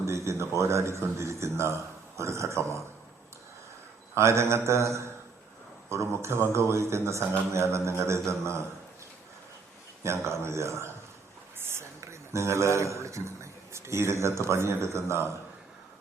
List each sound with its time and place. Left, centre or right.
0.0 s a man's voice: right
4.1 s speech: right
10.0 s a man's voice: right